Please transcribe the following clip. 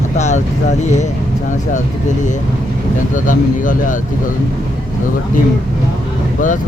आता आरती झाली आहे, छान अशी आरती केली आहे. त्यानंतर आता आम्ही निघालो आहे आरती करून सर्व टीम. बराच.